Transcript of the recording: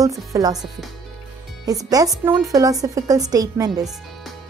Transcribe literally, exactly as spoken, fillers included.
Of philosophy. His best known philosophical statement is,